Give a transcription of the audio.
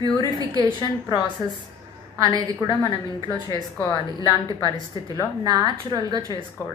Purification process అనేది కూడా మనం ఇంట్లో చేసుకోవాలి. ఇలాంటి పరిస్థితిలో న్యాచురల్గా చేసుకోవడం.